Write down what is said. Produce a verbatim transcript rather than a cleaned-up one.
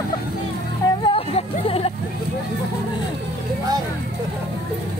Ay, sila.